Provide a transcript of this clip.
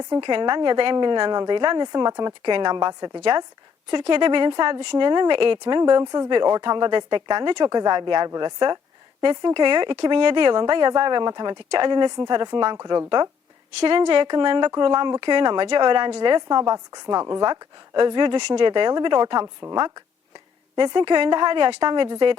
Nesin Köyü'nden ya da en bilinen adıyla Nesin Matematik Köyü'nden bahsedeceğiz. Türkiye'de bilimsel düşüncenin ve eğitimin bağımsız bir ortamda desteklendiği çok özel bir yer burası. Nesin Köyü 2007 yılında yazar ve matematikçi Ali Nesin tarafından kuruldu. Şirince yakınlarında kurulan bu köyün amacı öğrencilere sınav baskısından uzak, özgür düşünceye dayalı bir ortam sunmak. Nesin Köyü'nde her yaştan ve düzeyden